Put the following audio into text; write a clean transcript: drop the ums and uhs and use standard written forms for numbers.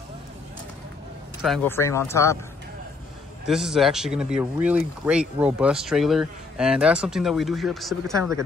Triangle frame on top. This is actually going to be a really great, robust trailer, and that's something that we do here at Pacifica Time, like a